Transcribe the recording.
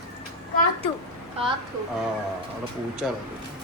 കാത്തു. കാത്തു. ആ, അവിടെ പൂച്ചാണ്.